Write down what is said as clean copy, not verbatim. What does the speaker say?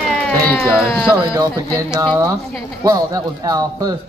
There you go, showing off again, Nara. Well, that was our first.